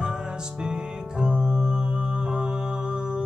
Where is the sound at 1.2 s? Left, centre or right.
Centre.